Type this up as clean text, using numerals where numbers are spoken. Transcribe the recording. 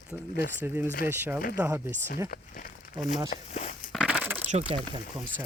Beslediğimiz 5 yavru daha besili. Onlar çok erken konser.